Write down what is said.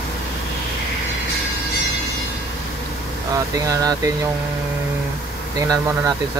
Tingnan muna natin sa